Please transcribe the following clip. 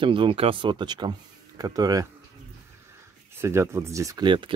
Тем двум красоточкам, которые сидят вот здесь в клетке.